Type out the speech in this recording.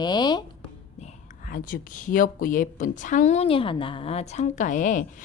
네, 아주 귀엽고 예쁜 창문이 하나 창가에.